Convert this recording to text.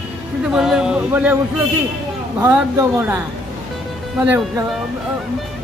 কিন্তু বলে উঠলো কি ঘর দেবো না, বলে উঠলো।